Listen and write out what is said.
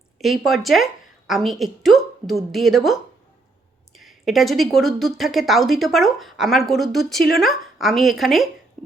এই পর্যায়ে আমি একটু দুধ দিয়ে দেবো। এটা যদি গরুর দুধ থাকে তাও দিতে পারো, আমার গরুর দুধ ছিল না, আমি এখানে।